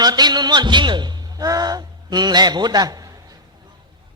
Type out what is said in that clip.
ตีนนุ่นม่วนจริงเออ แหละพูดนะ